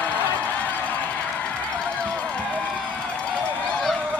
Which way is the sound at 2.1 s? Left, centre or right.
Centre.